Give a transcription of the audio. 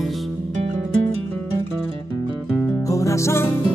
Corazón.